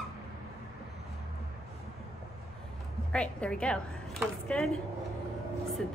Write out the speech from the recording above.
All right, there we go. Feels good. So